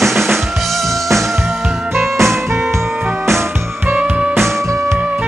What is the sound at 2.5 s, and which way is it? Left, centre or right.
Music, right.